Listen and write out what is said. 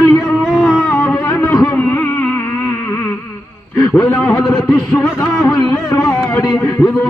الله عنهم وإلى حضرة الشهداء الأرواح.